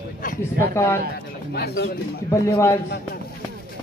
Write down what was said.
इस प्रकार बल्लेबाज।